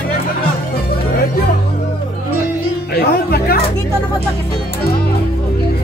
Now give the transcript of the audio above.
Vamos para acá. Poquito nomás para que se.